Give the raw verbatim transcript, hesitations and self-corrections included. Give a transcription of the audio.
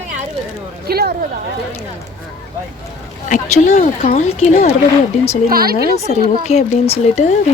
Kilo அறுபதா? ஆக்சுவலாக கால் kilo அறுபது அப்படின்னு சொல்லியிருந்தாங்க. சரி ஓகே அப்படின்னு சொல்லிட்டு.